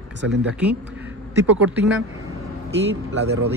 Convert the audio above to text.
Que salen de aquí, tipo cortina, y la de rodillas.